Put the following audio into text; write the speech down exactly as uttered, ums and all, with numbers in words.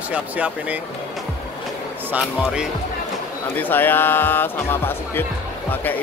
Siap-siap ini Sunmori. Nanti saya sama Pak Sigit pakai.